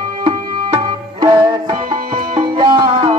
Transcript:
रसिया।